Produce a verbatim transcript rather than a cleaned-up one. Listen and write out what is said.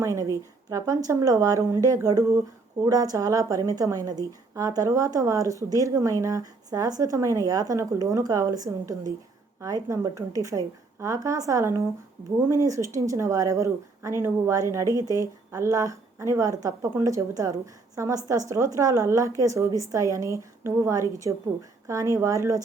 మైనవి. ప్రపంచంలో వారు ఉండే గడువు కూడా చాలా పరిమితమైనది. ఆ తరువాత వారు సుదీర్ఘమైన, శాశ్వతమైన యాతనకు లోను కావలసి ఉంటుంది. ఆయత్ number twenty five. ఆకాశాలను, భూమిని సృష్టించిన వారెవరు అని నువ్వు వారిని అడిగితే అల్లాహ్ అని వారు తప్పకుండా చెబుతారు. సమస్త స్తోత్రాలు అల్లాహ్కే శోభిస్తాయి అని నువ్వు వారికి చెప్పు. కానీ వారిలో.